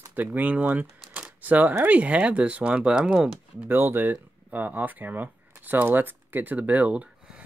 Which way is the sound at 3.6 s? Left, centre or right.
Right.